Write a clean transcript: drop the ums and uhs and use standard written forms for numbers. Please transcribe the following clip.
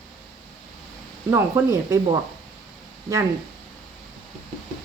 น้องคนนี้ไปบอก ย้าน